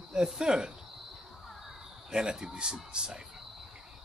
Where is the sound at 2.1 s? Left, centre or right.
Centre.